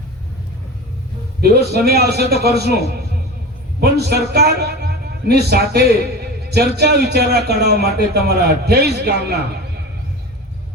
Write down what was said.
એવો સમય આવશે તો કરશું, પણ સરકારની સાથે ચર્ચા વિચારણા કરવા માટે તમારા 28 ગામના.